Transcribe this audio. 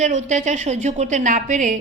অত্যাচার সহ্য করতে না পেরে।